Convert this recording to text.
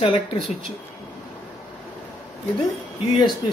Selector சுவிட்ச், இது USB.